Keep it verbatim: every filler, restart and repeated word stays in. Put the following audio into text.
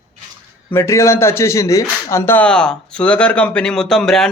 Material అంతా వచ్చేసింది. అంతా సుధాకర్ కంపెనీ, మొత్తం బ్రాండ్.